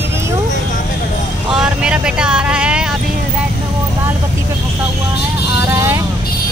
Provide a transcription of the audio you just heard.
और मेरा बेटा आ रहा है अभी रेड में, वो लाल बत्ती पे फंसा हुआ है, आ रहा है।